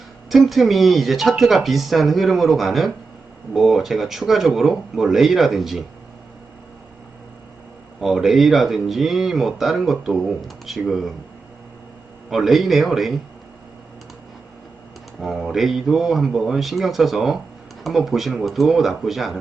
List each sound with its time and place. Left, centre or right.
0.3 s speech: centre
8.0 s speech: centre
12.3 s speech: centre
15.2 s speech: centre